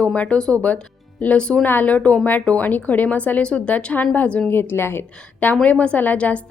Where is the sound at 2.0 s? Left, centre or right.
Centre.